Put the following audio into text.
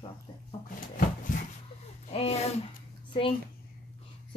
Dropped it. Okay, there. And see?